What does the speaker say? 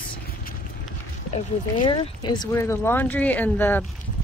Over there is where the laundry and the